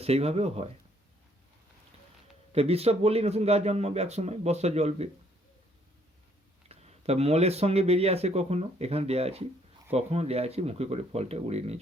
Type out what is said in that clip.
সেইভাবেও হয়। তো বীজটা পড়লেই নতুন গাছ জন্মাবে এক সময় বর্ষার জল পেয়ে। তা মলের সঙ্গে বেরিয়ে আসে কখনো, এখানে দেওয়া আছে, কখনো দেওয়া আছে মুখে করে ফলটা উড়িয়ে নিয়ে।